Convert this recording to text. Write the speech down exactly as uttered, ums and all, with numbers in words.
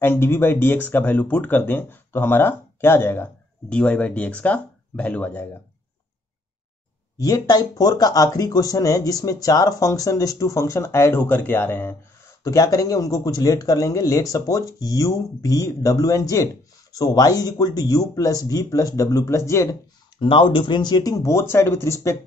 and d v by d x का value put कर दें तो हमारा क्या आ जाएगा, d y by d x का वैल्यू आ जाएगा। ये टाइप फोर का आखिरी क्वेश्चन है जिसमें चार function raise to function add होकर के आ रहे हैं। तो क्या करेंगे, उनको कुछ लेट कर लेंगे। Let suppose u v w and z. So y is equal to u plus v plus w plus z. Now differentiating both side with respect.